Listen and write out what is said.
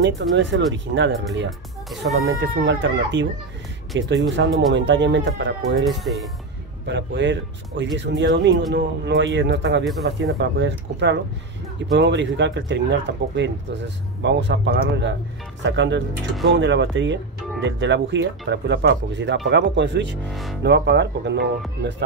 Esto no es el original en realidad, es solamente es un alternativo que estoy usando momentáneamente para poder, hoy día es un día domingo, no están abiertas las tiendas para poder comprarlo, y podemos verificar que el terminal tampoco es. Entonces vamos a apagarlo sacando el chupón de la batería, de la bujía, para poder apagar, porque si la apagamos con el switch no va a apagar porque no está.